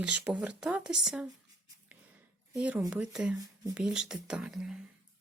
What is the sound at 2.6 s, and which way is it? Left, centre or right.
Speech, centre.